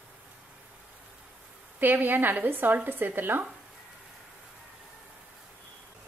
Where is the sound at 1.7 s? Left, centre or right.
Right.